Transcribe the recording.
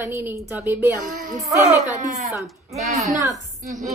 Nini nitawabebea mseme kabisa. Snacks.